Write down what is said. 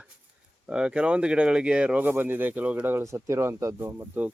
ಕೆಲವೊಂದು ಗಿಡಗಳಿಗೆ ರೋಗ ಬಂದಿದೆ, ಕೆಲವು ಗಿಡಗಳು ಸತ್ತಿರುವಂಥದ್ದು ಮತ್ತು.